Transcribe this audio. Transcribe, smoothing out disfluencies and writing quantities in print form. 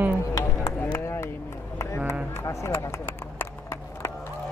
Ya ini. Nah. Kasih lah, kasih.